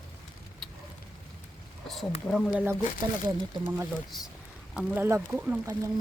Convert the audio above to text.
Sobrang lalago talaga nito, mga lods. Ang lalago ng kanyang